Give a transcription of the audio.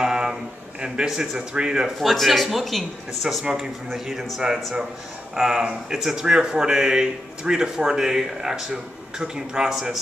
And basically it's a 3 to 4 day. It's still smoking. It's still smoking from the heat inside. So it's a 3 to 4 day actual cooking process.